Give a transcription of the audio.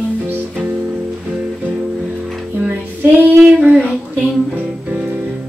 You're my favorite thing.